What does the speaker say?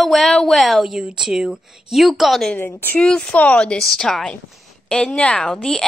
Well, well, you two. You got it in too far this time. And now, the